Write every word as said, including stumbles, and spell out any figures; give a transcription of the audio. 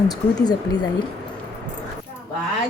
संस्कृती जपली जाईल. बाय.